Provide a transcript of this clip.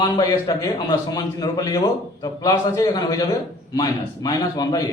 One by এসটাকে আমরা সমান চিহ্নের উপর নিয়ে যাবো। তো প্লাস আছে, এখানে হয়ে যাবে minus, minus one by.